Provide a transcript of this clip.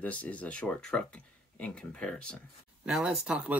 This is a short truck in comparison. Now let's talk about